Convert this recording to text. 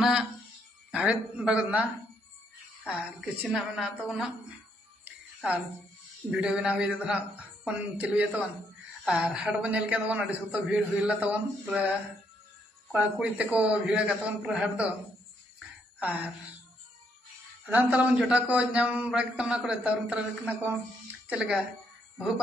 ᱦᱟᱣᱮᱫ ᱵᱟᱲᱟ ᱜᱚᱫ ᱱᱟ᱾ ᱟᱨ ᱠᱤᱪᱷᱩ ᱱᱟᱜ ᱢᱮᱱᱟᱜ ᱛᱟᱵᱚᱱᱟ᱾ ᱟᱨ ᱵᱷᱤᱰᱤᱭᱳ ᱵᱮᱱᱟᱣ ᱦᱩᱭ ᱛᱮᱫᱚ ᱱᱟᱜ ᱵᱚᱱ ᱪᱟᱹᱞᱩᱭᱟ ᱛᱟᱵᱚᱱ᱾ ᱟᱨ ᱦᱟᱴ ᱵᱚᱱ ᱧᱮᱞ ᱠᱮᱫ ᱛᱟᱵᱚᱱ, ᱟᱹᱰᱤ ᱥᱚᱠᱛᱚ ᱵᱷᱤᱲ ᱦᱩᱭ ᱞᱮᱱᱟ ᱛᱟᱵᱚᱱ, ᱯᱩᱨᱟᱹ ᱠᱚᱲᱟ ᱠᱩᱲᱤ ᱛᱮᱠᱚ ᱵᱷᱤᱲ ᱟᱠᱟᱫ ᱛᱟᱵᱚᱱ ᱯᱩᱨᱟᱹ ᱦᱟᱴ ᱫᱚ᱾ ᱟᱨ ᱟᱫᱷᱟᱱ ᱛᱟᱞᱟ ᱵᱚᱱ ᱡᱚᱴᱟᱣ ᱠᱚ ᱧᱟᱢ ᱵᱟᱲᱟ ᱠᱮᱫ ᱠᱟᱱᱟ ᱠᱚᱨᱮ ᱛᱟᱨ ᱛᱟᱨᱟ ᱠᱟᱱᱟ ᱠᱚ ᱪᱮᱫ ᱞᱮᱠᱟ ᱵᱟᱹᱦᱩ᱾